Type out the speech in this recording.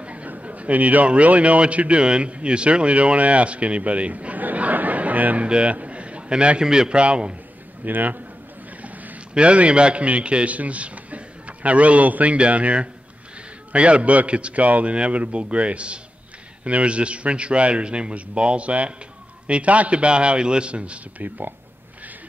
and you don't really know what you're doing, you certainly don't want to ask anybody. And that can be a problem, you know. The other thing about communications, I wrote a little thing down here. I got a book, it's called Inevitable Grace. And there was this French writer, his name was Balzac, and he talked about how he listens to people.